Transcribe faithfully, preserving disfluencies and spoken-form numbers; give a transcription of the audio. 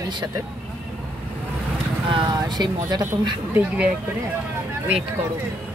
সাথে, সেই মজাটা তোমরা দেখবে এক করে, ওয়েট করো।